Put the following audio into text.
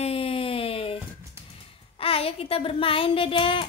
Ayo kita bermain, Dede.